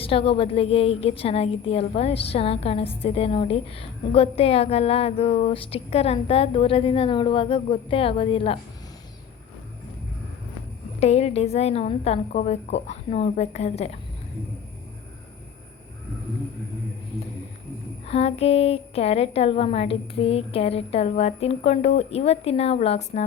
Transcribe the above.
ಆಗೋ ಬದಲಿಗೆ ಹೀಗೆ ಚೆನ್ನಾಗಿದೆಯಲ್ವ, ಎಷ್ಟು ಚೆನ್ನಾಗಿ ಕಾಣಿಸ್ತಿದೆ ನೋಡಿ. ಗೊತ್ತೇ ಆಗಲ್ಲ ಅದು ಸ್ಟಿಕ್ಕರ್ ಅಂತ, ದೂರದಿಂದ ನೋಡುವಾಗ ಗೊತ್ತೇ ಆಗೋದಿಲ್ಲ. ಟೈಲ್ ಡಿಸೈನು ಅಂತ ಅನ್ಕೋಬೇಕು ನೋಡಬೇಕಾದ್ರೆ. ಹಾಗೆ ಕ್ಯಾರೆಟ್ ಹಲ್ವ ಮಾಡಿದ್ವಿ. ಕ್ಯಾರೆಟ್ ಹಲ್ವ ತಿನ್ಕೊಂಡು ಇವತ್ತಿನ ವ್ಲಾಗ್ಸ್ನ.